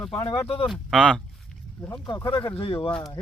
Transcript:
પાણી વાળતો હતો ને. હા. હમકો ખરેખર જોઈએ વાહ.